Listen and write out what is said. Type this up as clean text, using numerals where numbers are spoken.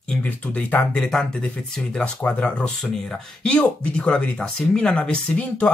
In virtù delle tante defezioni della squadra rossonera. Io vi dico la verità, se il Milan avesse vinto